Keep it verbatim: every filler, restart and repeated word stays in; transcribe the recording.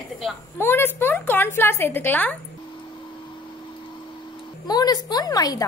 சேர்த்துக்கலாம். மூணு spoon cornflour சேர்த்துக்கலாம். மூணு ஸ்பூன் மைதா.